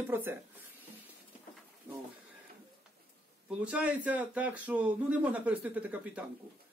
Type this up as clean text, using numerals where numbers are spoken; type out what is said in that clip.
Про це. Ну. Получається так, що, ну, не можна переступити капітанку.